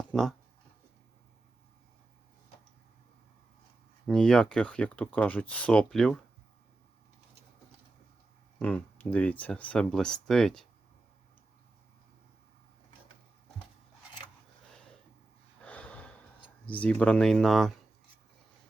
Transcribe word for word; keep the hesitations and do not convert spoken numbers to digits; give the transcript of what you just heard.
Ніяких, як то кажуть, соплів. М, дивіться, все блистить. Зібраний на